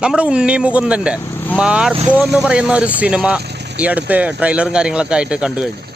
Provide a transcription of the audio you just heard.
നമ്മുടെ ഉണ്ണി മുകുന്ദന്റെ മാർക്കോ എന്ന് പറയുന്ന ഒരു സിനിമ ഈ അടുത്ത് ട്രെയിലറും കാര്യങ്ങളൊക്കെ ആയിട്ട് കണ്ടു കഴിഞ്ഞു.